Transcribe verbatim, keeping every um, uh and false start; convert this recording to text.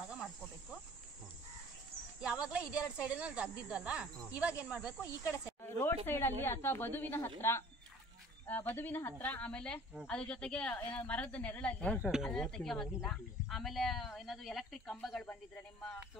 ಮಾಡ್ಕೋಬೇಕು. ಯಾವಾಗಲೇ ಇದೆರಡು ಸೈಡ್ ತೆಗ್ದಿದ್ದಲ್ವಾ, ಇವಾಗ ಏನ್ ಮಾಡ್ಬೇಕು, ಈ ಕಡೆ ರೋಡ್ ಸೈಡ್ ಅಲ್ಲಿ ಅಥವಾ ಬದುವಿನ ಹತ್ರ ಬದುವಿನ ಹತ್ರ ಆಮೇಲೆ ಅದ್ರ ಜೊತೆಗೆ ಏನಾದ್ರು ಮರದ ನೆರಳಲ್ಲಿ ಅದೆಲ್ಲ ತೆಗಿಯೋ ಹಾಗಿಲ್ಲ. ಆಮೇಲೆ ಏನಾದ್ರು ಎಲೆಕ್ಟ್ರಿಕ್ ಕಂಬಗಳು ಬಂದಿದ್ರೆ ನಿಮ್ಮ.